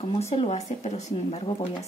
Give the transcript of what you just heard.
Cómo se lo hace, pero sin embargo voy a